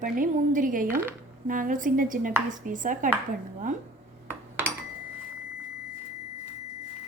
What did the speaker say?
பண்ணி முந்திரியையும் நாங்கள் சின்ன சின்ன பீஸ் பீஸாக கட் பண்ணுவோம்.